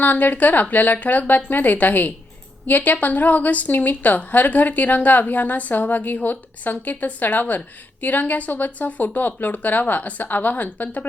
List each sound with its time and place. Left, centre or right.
0.0 s a woman's voice: left